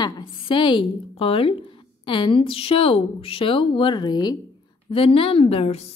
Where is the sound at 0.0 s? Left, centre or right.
Centre.